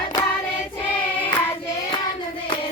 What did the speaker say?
પધારે છે આજે આનંદ.